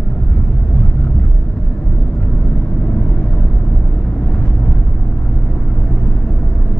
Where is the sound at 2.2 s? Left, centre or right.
Centre.